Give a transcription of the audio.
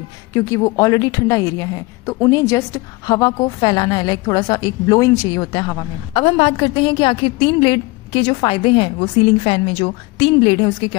क्योंकि वो ऑलरेडी ठंडा एरिया है, तो उन्हें जस्ट हवा को फैलाना है, लाइक थोड़ा सा एक ब्लोइंग चाहिए होता है हवा में। अब हम बात करते हैं कि आखिर 3 ब्लेड के जो फ़ायदे हैं, वो सीलिंग फ़ैन में जो 3 ब्लेड है उसके क्या।